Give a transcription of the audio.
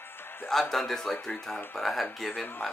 I've done this like 3 times, but I have given my